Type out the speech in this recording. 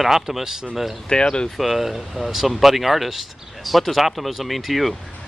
An optimist and the dad of some budding artists. Yes. What does optimism mean to you?